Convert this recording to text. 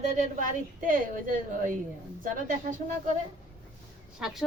বাড়িতে ওই যে ওই যারা দেখাশোনা করে।